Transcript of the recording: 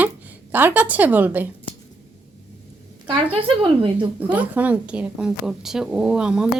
কার কাছে বলবে? কার কাছে বলবো এই দুঃখ? দেখো না কিরকম করছে ও আমাদের।